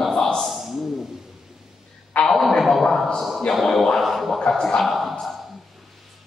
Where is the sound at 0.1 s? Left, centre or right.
Centre.